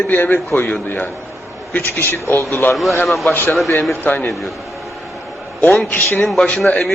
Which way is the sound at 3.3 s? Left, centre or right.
Left.